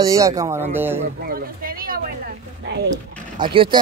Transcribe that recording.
Diga, camarón, de ella. Usted diga, abuela. Aquí usted.